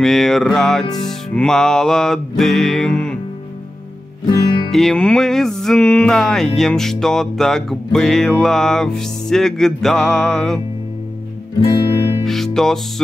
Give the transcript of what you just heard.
Умирать молодым. И мы знаем, что так было всегда, что